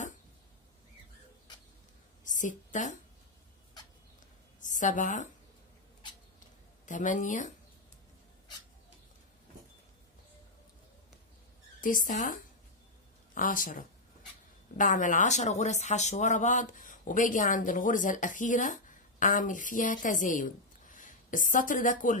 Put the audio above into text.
6 7 8 9 10. بعمل 10 غرز حشو ورا بعض، وباجي عند الغرزة الأخيرة أعمل فيها تزايد. السطر ده كله.